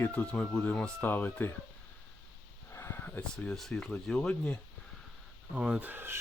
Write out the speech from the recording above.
І тут ми будемо ставити свої світлодіодні. От.